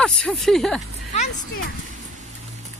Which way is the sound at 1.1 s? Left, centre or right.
Centre.